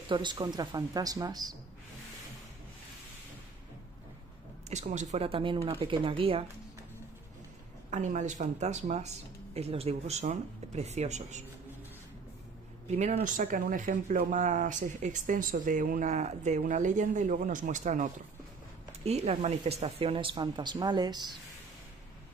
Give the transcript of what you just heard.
Protectores contra fantasmas. Es como si fuera también una pequeña guía. Animales fantasmas. Los dibujos son preciosos. Primero nos sacan un ejemplo más extenso de una leyenda y luego nos muestran otro. Y las manifestaciones fantasmales.